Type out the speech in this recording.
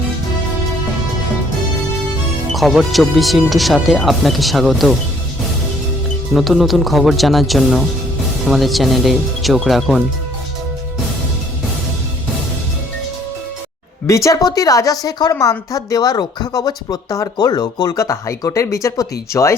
খবর 24 ইন্টুর সাথে আপনাকে স্বাগত। নতুন নতুন খবর জানার জন্য আমাদের চ্যানেলে চোখ রাখুন। বিচারপতি রাজাশেখর মান্থার দেওয়া রক্ষা কবচ প্রত্যাহার করল কলকাতা হাইকোর্টের বিচারপতি জয়।